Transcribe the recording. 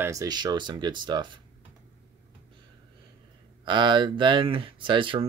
They show some good stuff. Then, aside from